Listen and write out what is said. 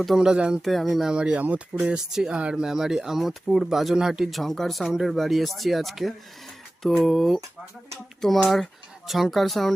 তোমরা জানতে আমি মেমারি আমোদপুরে এসেছি, আর মেমারি আমোদপুর বাজনহাটির ঝঙ্কার সাউন্ডের বাড়ি এসেছি আজকে। তো তোমার ঝঙ্কার সাউন্ড।